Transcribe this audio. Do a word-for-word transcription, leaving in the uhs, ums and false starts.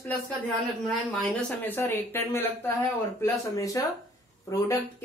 Plus का ध्यान रखना है, माइनस हमेशा रिएक्टेंट में लगता है और प्लस हमेशा प्रोडक्ट।